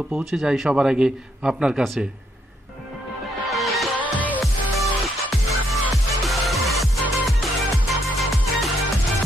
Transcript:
পৌঁছে যায় সবার আগে আপনার কাছে।